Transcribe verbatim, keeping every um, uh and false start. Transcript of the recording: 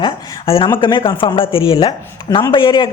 அது நமக்குமே கன்ஃபார்ம்டாக தெரியல. நம்ம ஏரியா.